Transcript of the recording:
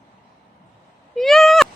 Yeah.